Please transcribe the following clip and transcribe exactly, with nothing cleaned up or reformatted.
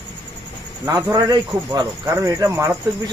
না ধরাটাই খুব ভালো, কারণ এটা মারাত্মক বিষয়।